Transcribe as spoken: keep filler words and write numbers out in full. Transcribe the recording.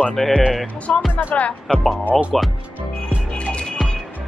罐嘞，我上面那个嘞？还爆罐。